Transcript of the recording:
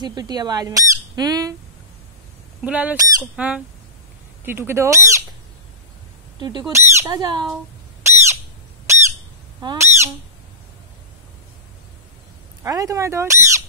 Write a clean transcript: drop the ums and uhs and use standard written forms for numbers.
पिटी आवाज में। बुला लो सबको। हाँ टीटू के दोस्त, टीटू को दोस्त आ जाओ। हाँ आ गए तुम्हारे दोस्त।